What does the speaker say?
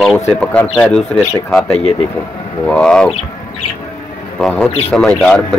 पाँव से पकड़ता है, दूसरे से खाता है। ये देखें, वाह, बहुत ही समझदार।